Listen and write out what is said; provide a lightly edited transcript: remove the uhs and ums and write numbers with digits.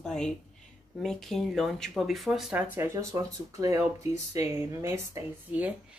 By making lunch, but before starting, I just want to clear up this mess that is here.